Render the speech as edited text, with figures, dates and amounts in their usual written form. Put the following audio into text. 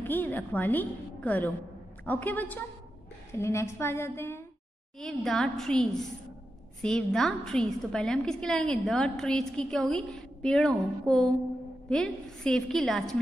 की रखवाली करो। ओके बच्चों, चलिए नेक्स्ट पर आ जाते हैं। Save the trees, save the trees. तो पहले हम किसकी लाएंगे? The trees की क्या होगी? पेड़ों को। फिर सेव की लास्ट में।